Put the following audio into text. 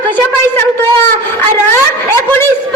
कशा पायी सांगतोय? अरे 19.